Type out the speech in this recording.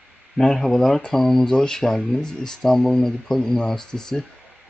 Merhabalar, kanalımıza hoş geldiniz. İstanbul Medipol Üniversitesi.